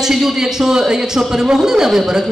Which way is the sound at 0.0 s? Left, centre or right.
Centre.